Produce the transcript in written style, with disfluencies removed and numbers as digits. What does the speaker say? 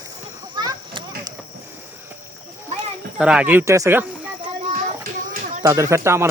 তারা আগেই উঠে গেছে গা, তাদের ফেরটা আমার।